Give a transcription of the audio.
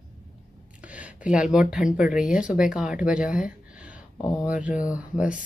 फ़िलहाल बहुत ठंड पड़ रही है, सुबह का 8 बजा है और बस।